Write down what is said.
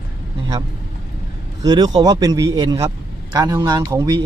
นะครับ คือด้วยความว่าเป็น VN ครับ การทำงานของ VN